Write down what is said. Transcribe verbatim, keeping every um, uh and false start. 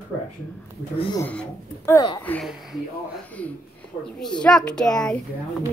Depression, which are normal. Ugh. You know, the all equity You suck, Dad.